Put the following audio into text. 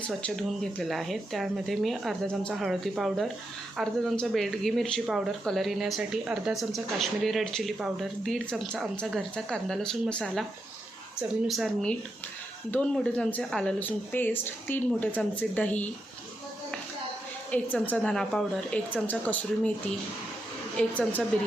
स्वच्छ धुवून घेतलेला आहे. त्यामध्ये मी अर्धा चमचा हळदी पावडर, अर्धा चमचा बेडगी मिरची पावडर कलर येण्यासाठी, अर्धा चमचा काश्मीरी red chilli powder, 1.5 चमचा आमचा घरचा कांदा लसूण मसाला, चवीनुसार मीठ, 2 मोठे चमचे आलं लसूण पेस्ट, 3 मोठे चमचे दही, 1 चमचा धना पावडर, 1 चमचा कसुरी मेथी, 1 चमचा.